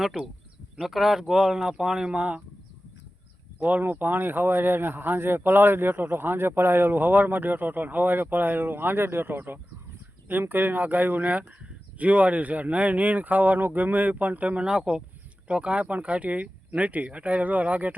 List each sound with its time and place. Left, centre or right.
0.0 s speech: centre
3.6 s speech: right
14.6 s speech: centre